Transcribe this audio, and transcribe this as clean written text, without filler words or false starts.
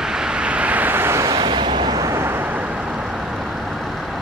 (no speech)